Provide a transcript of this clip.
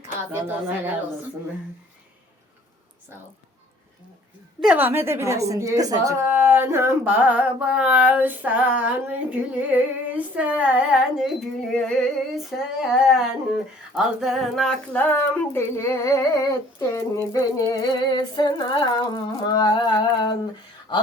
Afiyet olsun, helal Allah razı olsun. Sağ ol. Devam edebilirsin Hangi kısacık. Bana babasan gülüsen gülüsen, aldın aklım deli ettin beni sen aman.